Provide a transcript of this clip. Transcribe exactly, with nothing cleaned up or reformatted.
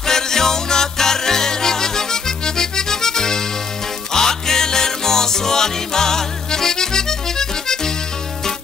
Perdió una carrera aquel hermoso animal.